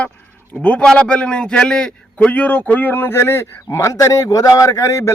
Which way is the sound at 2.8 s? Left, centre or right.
Left.